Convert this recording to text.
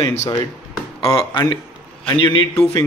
Inside, and you need two fingers.